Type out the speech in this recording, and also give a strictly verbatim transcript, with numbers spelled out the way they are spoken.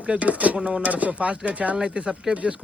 Subscribe చేసుకోకుండా ఉన్నారు. So ఫాస్ట్గా ఛానల్ అయితే సబ్స్క్రైబ్ చేసుకో.